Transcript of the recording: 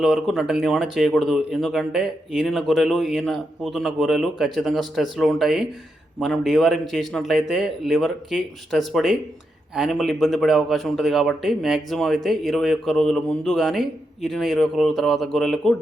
వరకు నట్టల నివారణ చేయకూడదు. ఎందుకంటే ఈనిన గొర్రెలు, ఈన పోతున్న గొర్రెలు ఖచ్చితంగా స్ట్రెస్లో ఉంటాయి. మనం డీవార్మింగ్ చేసినట్లయితే లివర్కి స్ట్రెస్ పడి యానిమల్ ఇబ్బంది పడే అవకాశం ఉంటుంది. కాబట్టి మ్యాక్సిమం అయితే 21 రోజుల ముందు కానీ ఈనిన 21 రోజుల తర్వాత గొర్రెలకు.